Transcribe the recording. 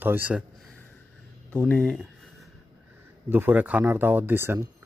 হয়েছে। তো উনি দুপুরে খানার দাওয়াত দিছেন।